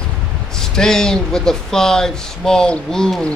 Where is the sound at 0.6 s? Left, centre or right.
Centre.